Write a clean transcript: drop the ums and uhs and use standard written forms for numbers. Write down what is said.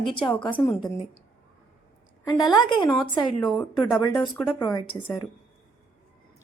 తగ్గించే అవకాశం ఉంటుంది. అండ్ అలాగే నార్త్ సైడ్లో 2 డబుల్ డోర్స్ కూడా ప్రొవైడ్ చేశారు.